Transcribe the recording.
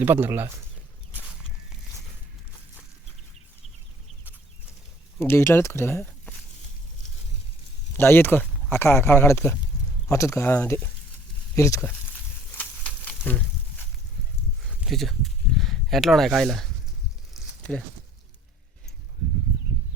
వెళ్ళిపోతున్నారు. ఇది ఇట్లా ఎత్తుకుంటా, అయ్యి ఎత్తుకో, అక్క అక్కడ అక్కడ ఎత్తుకో, మొత్తం ఎత్తుకో. అది పిలుచుకో. చూచు ఎట్లా ఉన్నాయి కాయలు చూడు.